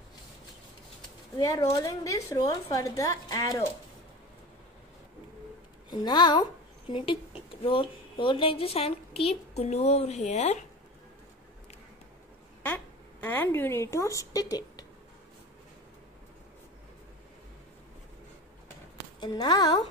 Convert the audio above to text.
We are rolling this roll for the arrow. And now you need to roll like this and keep glue over here. And you need to stick it. And now